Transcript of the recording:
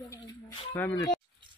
Family.